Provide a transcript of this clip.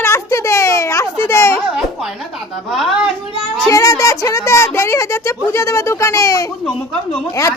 আসতে দে, আসতে দে। কয় না দাদা ভাই। ছেড়ে দে, ছেড়ে দে, দেরি হয়ে যাচ্ছে, পুজো দেবে দোকানে। নমকাও নমো। এত।